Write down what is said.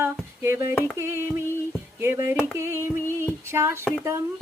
ఎవరికేమి ఎవరికేమి శాశ్వతం.